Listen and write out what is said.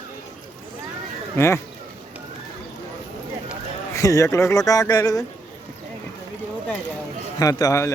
હે, એકલો એકલો કાં કરે છે? હા, તો હાલ.